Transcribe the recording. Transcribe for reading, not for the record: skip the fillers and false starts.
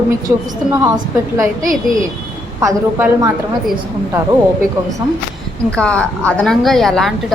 మీకు చూపిస్తున్న హాస్పిటల్ అయితే ఇది 10 రూపాయలు మాత్రమే తీసుకుంటారు ఓపీ కోసం. ఇంకా అదనంగా ఎలాంటి.